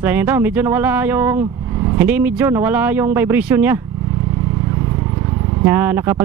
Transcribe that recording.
Ito, medyo nawala yung, hindi medyo, nawala yung vibration niya. Na.